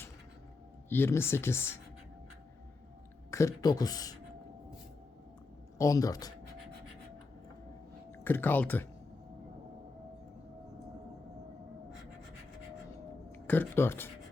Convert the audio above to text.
28, 49, 14, 46, 44.